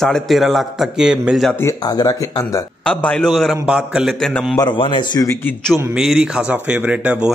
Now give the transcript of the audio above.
13.5 लाख तक ये मिल जाती है आगरा के अंदर। अब भाई लोग अगर हम बात कर लेते हैं नंबर 1 SUV की, जो मेरी खासा फेवरेट है, वो